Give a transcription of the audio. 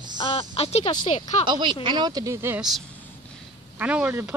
I think I'll stay a cop. Oh wait, I know what to do this. I know where to put.